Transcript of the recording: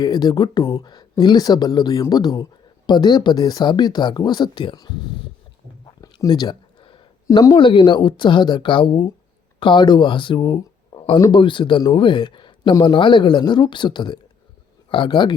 ಎದೆಗೊಟ್ಟು ನಿಲ್ಲಿಸಬಲ್ಲದು ಎಂಬುದು ಪದೇ ಪದೇ ಸಾಬೀತಾಗುವ ಸತ್ಯ. ನಿಜ, ನಮ್ಮೊಳಗಿನ ಉತ್ಸಾಹದ ಕಾವು, ಕಾಡುವ ಹಸಿವು, ಅನುಭವಿಸಿದ ನೋವೇ ನಮ್ಮ ನಾಳೆಗಳನ್ನು ರೂಪಿಸುತ್ತದೆ. ಹಾಗಾಗಿ.